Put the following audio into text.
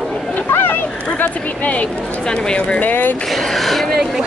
Hi! We're about to meet Meg. She's on her way over. Meg. Yeah, Meg.